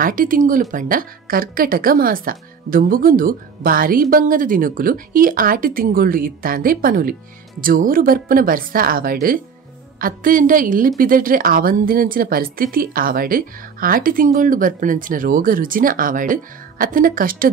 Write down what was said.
ಆಟಿ ತಿಂಗೊಲು ಪಂಡ ಕರ್ಕಟಕ ಮಾಸ. ದುಂಬುಗುಂದು ಬಾರೀ ಬಂಗದ ದಿನಕುಲು ಈ ಆಟಿ ತಿಂಗೊಳ್ಳು ಇತ್ತಾಂದೆ ಪನುಲಿ. ಜೋರು ಬರ್ಪುನ ಬರ್ಸ ಆವಡ್, ಅತ್ತಂಡ ಇಲ್ಲಿ ಪಿದಡ್ರೆ ಆವಂದಿನಂಚಿನ ಪರಿಸ್ಥಿತಿ ಆವಡ್, ಆಟಿ ತಿಂಗೊಳ್ಳು ಬರ್ಪುನಂಚಿನ ರೋಗ ರುಜಿನ ಆವಡ್, ಅತನ ಕಷ್ಟ.